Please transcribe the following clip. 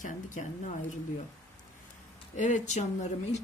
Kendi kendine ayrılıyor. Evet canlarım, ilk